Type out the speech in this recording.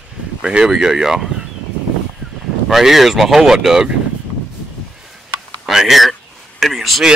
But here we go, y'all. Right here is my hole I dug. Right here, if you can see.